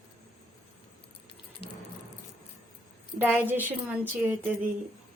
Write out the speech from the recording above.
Digestion మంచిగా అవుతుంది.